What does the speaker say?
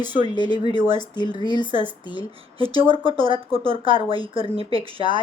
सोडलेले व्हिडिओ असतील, रील्स असतील, ह्याच्यावर कठोरात कठोर कारवाई करण्यापेक्षा.